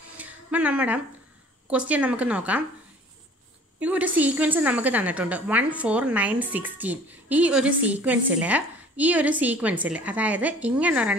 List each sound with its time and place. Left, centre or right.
0.2 s a sound: centre
1.7 s a woman's voice: centre
3.8 s a woman's voice: centre